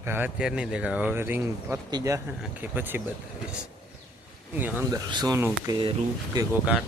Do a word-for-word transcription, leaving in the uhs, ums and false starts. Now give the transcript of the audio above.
અત્યારે નહીં દેખાય, હવે રિંગ પતી જશે આખી, પછી બતાવીશ. અહીંયા અંદર સોનું કે રૂપ કે કોક.